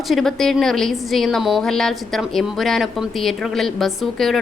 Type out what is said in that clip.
March 27-ന് release ചെയ്യുന്ന മോഹൻലാൽ ചിത്രം എമ്പുരാനൊപ്പം തിയേറ്ററുകളിൽ ബസൂക്കയുടെ